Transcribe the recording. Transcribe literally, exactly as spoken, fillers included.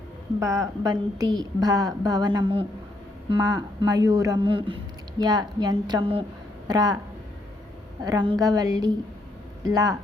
బ బంతి, భ భవనము, మ మయూరము, య యంత్రము, ర రంగవల్లి, ల.